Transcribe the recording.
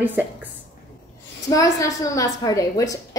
6. Tomorrow's National NASCAR Day, which